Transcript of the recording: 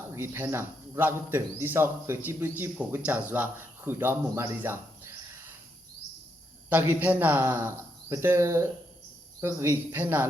ဂံၢ်ဖဲနၤ ရၤကတၢၢ် ဒ်သိးကစံးဘျုးစံးဖှိၣ်ကစၢ်ယွၤ ဃုာ်ဒီးမိၢ်မၤရံယၤ တၢ်ဂ့ၢ်ဖဲနၤ ပတ ပဂ့ၢ်ဖဲနၤ